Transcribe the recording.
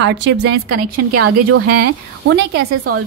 Hardships हैं इस connection के आगे जो हैं उन्हें कैसे सॉल्व।